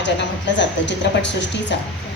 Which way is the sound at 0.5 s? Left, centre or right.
Left.